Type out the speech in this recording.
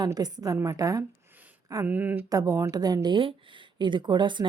అనిపిస్తుంది అనమాట. అంత బాగుంటుందండి. ఇది కూడా.